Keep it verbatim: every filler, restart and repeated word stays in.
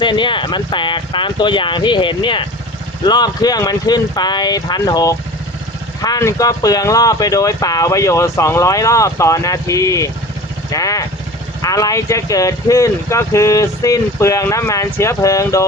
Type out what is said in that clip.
ส้นเนี้ยมันแตกตามตัวอย่างที่เห็นเนี่ย รอบเครื่องมันขึ้นไปพันหก ท่านก็เปลืองรอบไปโดยเปล่าประโยชน์ สองร้อย รอบต่อนาที นะ อะไรจะเกิดขึ้นก็คือสิ้นเปลืองน้ำมันเชื้อเพลิงโด